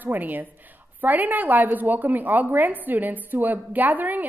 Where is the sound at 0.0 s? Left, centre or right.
Right.